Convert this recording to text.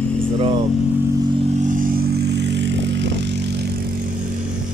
مزروب.